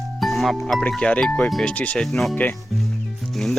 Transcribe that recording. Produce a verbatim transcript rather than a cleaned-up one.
આમાં આપણે ક્યારેય કોઈ પેસ્ટિસાઇડનો કે નિંદા.